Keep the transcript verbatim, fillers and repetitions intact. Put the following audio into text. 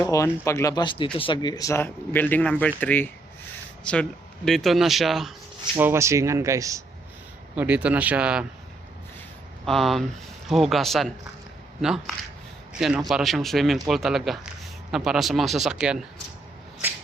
Doon, paglabas dito sa, sa building number three. So, dito na siya wawasingan, guys. O dito na siya um, huhugasan, no? Yan, oh, para siyang swimming pool talaga na para sa mga sasakyan.